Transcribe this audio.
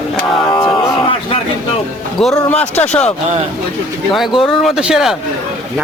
আচ্ছা, গরুর মাছটা সব মানে গরুর মধ্যে সেরা।